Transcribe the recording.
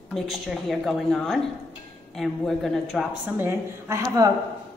Mixture here going on, and we're gonna drop some in. I have a